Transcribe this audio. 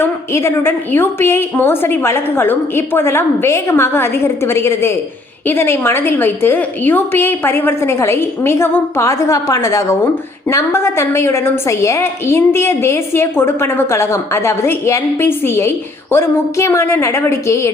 இதனுடன் UPI மோசடி வழக்குகளும் இப்போதெல்லாம் வேகமாக அதிகரித்து வருகிறது. இதனை மனதில் வைத்து UPI பரிவர்த்தனைகளை மிகவும் பாதுகாப்பானதாகவும் நம்பகத்தன்மையுடனும் செய்ய இந்திய தேசிய கொடுப்பனவு கழகம், அதாவது NPCI ஒரு முக்கியமான நடவடிக்கையை.